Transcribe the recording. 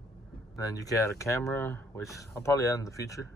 And then you can add a camera, which I'll probably add in the future.